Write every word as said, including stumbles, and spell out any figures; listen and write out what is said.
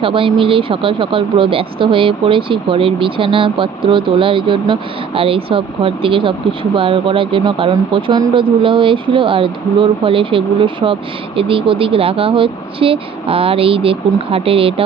সবাই মিলে সকাল সকাল পুরো ব্যস্ত হয়ে পড়েছি ঘরের বিছানাপত্র তোলার জন্য, আর এইসব ঘর থেকে সব কিছু বার করার জন্য, কারণ প্রচণ্ড ধুলো হয়েছিল আর ধুলোর ফলে সেগুলো সব এদিক ওদিক রাখা হচ্ছে। আর এই দেখুন খাটের এটা।